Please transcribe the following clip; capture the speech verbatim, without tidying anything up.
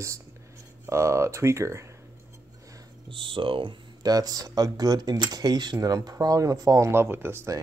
Uh, tweaker. So that's a good indication that I'm probably gonna fall in love with this thing.